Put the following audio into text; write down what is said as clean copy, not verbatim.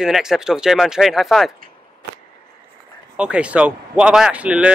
In the next episode of JMan Train. High five. Okay, so what have I actually learned?